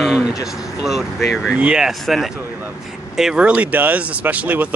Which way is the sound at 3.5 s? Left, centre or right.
Right.